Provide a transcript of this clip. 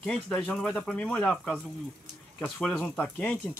Quente, daí já não vai dar para mim molhar, por causa que as folhas vão estar quentes.